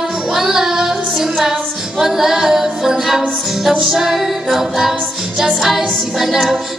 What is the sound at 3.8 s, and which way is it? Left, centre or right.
Music, centre.